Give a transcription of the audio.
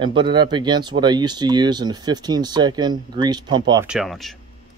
And put it up against what I used to use in the 15-second grease pump off challenge.